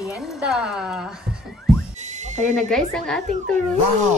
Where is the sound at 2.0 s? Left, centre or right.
Right.